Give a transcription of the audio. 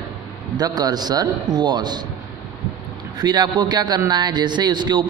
the cursor was. फिर आपको क्या करना है, जैसे ही उसके ऊपर।